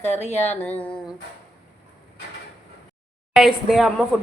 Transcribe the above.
കറിയാണ്. ദേ അമ്മ ഫുഡ്.